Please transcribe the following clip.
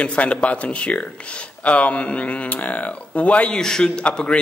Can find a button here. Why you should upgrade